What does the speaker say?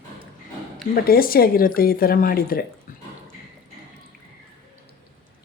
ತುಂಬ ಟೇಸ್ಟಿಯಾಗಿರುತ್ತೆ ಈ ಥರ ಮಾಡಿದರೆ.